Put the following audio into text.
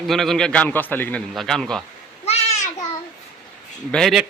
একজন একজনকে গান কস তাহলে কিনে দিন, গান ক। বেহেরি।